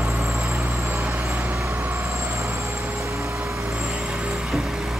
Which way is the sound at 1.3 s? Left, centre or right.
Right.